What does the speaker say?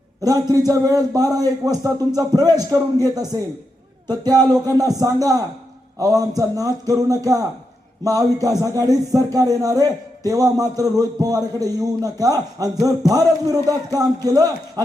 रात्रीच्या वेळेस 12-1 वाजता तुमचा प्रवेश करून घेत असेल, तर त्या लोकांना सांगा, अहो आमचा नाद करू नका, महाविकास आघाडीच सरकार येणार आहे, तेव्हा मात्र रोहित पवारकडे येऊ नका. आणि जर फारच विरोधात काम केलं.